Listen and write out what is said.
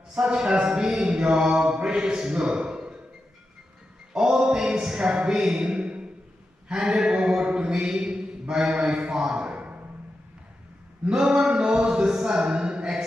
Such has been your gracious will. All things have been handed over to me by my Father. No one knows the Son.